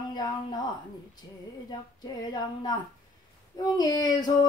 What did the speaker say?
장난 일체작제장난 용의소.